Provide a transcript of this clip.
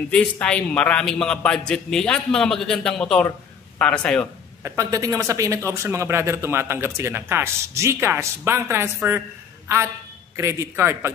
This time, maraming mga budget meal at mga magagandang motor para sa'yo. At pagdating naman sa payment option, mga brother, tumatanggap sila ng cash, GCash, bank transfer, at credit card.